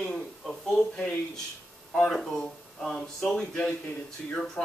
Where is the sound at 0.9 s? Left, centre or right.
Centre.